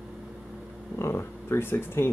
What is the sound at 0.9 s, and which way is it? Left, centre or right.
Speech, left.